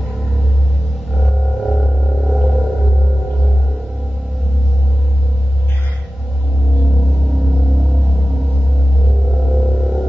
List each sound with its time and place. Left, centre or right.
1.2 s music: centre
9.5 s music: centre